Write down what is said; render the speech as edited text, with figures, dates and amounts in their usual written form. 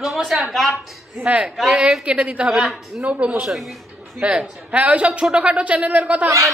Promotion কাট। হ্যাঁ, কেটে দিতে হবে, নো প্রমোশন। হ্যাঁ হ্যাঁ, ওইসব ছোটখাটো চ্যানেলের কথা আমরা।